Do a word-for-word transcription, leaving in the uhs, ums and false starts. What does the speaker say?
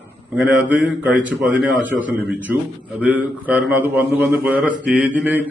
അങ്ങനെ അത് കഴിച്ചപ്പോൾ അതിന് ആശ്വാസം ലഭിച്ചു. അത് കാരണം അത് വന്ന് വന്ന് വേറെ സ്റ്റേജിലേക്ക്.